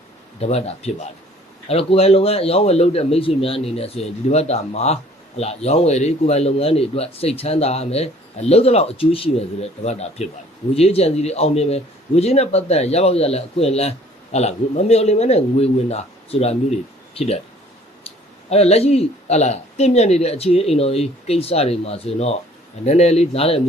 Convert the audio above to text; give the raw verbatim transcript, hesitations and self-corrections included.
တပတ်တာဖြစ်ပါတယ်။အဲ့တော့ကိုယ်ပိုင်လုပ်ငန်းအရောင်းအဝယ်လုပ်တဲ့မိတ်ဆွေများအနေနဲ့ဆိုရင်ဒီတပတ်တာမှာဟလာရောင်းဝယ်တွေကိုယ်ပိုင်လုပ်ငန်းတွေအတွက်စိတ်ချမ်းသာရမယ်။လုပ်သလောက်အကျိုးရှိမယ်ဆိုတဲ့တပတ်တာဖြစ်ပါတယ်။ငွေကြေးကြံစည်တွေအောင်မြင်မယ်။ငွေကြေးနဲ့ပတ်သက်ရပေါက်ရလဒ်အခွင့်အလမ်းဟလာမမျှော်လင့်ဘဲနဲ့ငွေဝင်တာဆိုတာမျိုးတွေဖြစ်တတ်တယ်။အဲ့တော့လက်ရှိဟလာသင့်မြတ်နေတဲ့အခြေအိမ်ထောင်ရေးကိစ္စတွေမှာဆိုရင်တော့နည်းနည်းလေးနားလည်မှု။